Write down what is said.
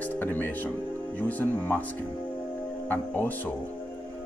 Animation using masking and also.